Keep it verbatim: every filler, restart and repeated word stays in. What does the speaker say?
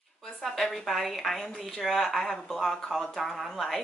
What's up, everybody? I am Deidre. I have a blog called Dawn on Life.